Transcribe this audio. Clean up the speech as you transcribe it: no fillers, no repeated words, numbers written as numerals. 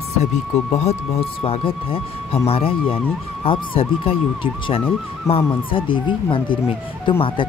सभी को बहुत बहुत स्वागत है हमारा यानी आप सभी का YouTube channel माँ मनसा देवी मंदिर में। तो माता।